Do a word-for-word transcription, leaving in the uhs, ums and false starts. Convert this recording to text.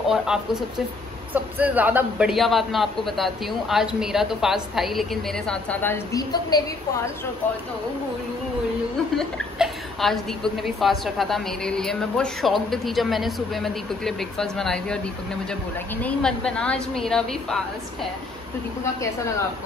और आपको सबसे सबसे ज़्यादा बढ़िया बात मैं आपको बताती हूँ, आज मेरा तो फास्ट था ही, लेकिन मेरे साथ साथ आज दीपक ने भी फास्ट रखा था। बोलू बोलू आज दीपक ने भी फास्ट रखा था मेरे लिए। मैं बहुत शॉक्ड थी जब मैंने सुबह में दीपक के लिए ब्रेकफास्ट बनाई थी और दीपक ने मुझे बोला कि नहीं मत बना, आज मेरा भी फास्ट है। तो दीपक का कैसा लगा आपको?